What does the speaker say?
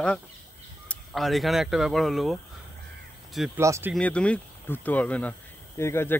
আর এখানে একটা ব্যাপার হলো যে প্লাস্টিক নিয়ে তুমি ঢুকতে পারবে না। এর কাছে।